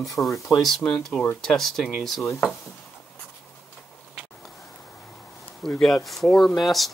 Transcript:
For replacement or testing easily. We've got four mast